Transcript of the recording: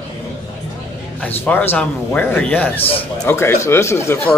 As far as I'm aware, yes. Okay, so this is the first.